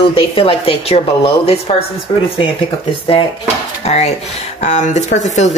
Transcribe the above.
They feel like that you're below this person. Spirit is saying pick up this deck. All right. This person feels